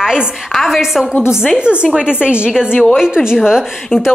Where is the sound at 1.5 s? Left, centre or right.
Right.